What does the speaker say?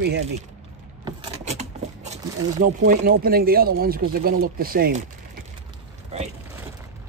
Heavy. And there's no point in opening the other ones because they're going to look the same. Right?